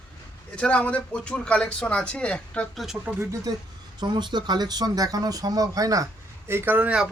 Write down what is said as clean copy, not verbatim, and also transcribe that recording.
এছাড়া আমাদের প্রচুর কালেকশন আছে, একটা তো ছোট ভিডিওতে সমস্ত কালেকশন দেখানো সম্ভব হয় না, এই কারণে।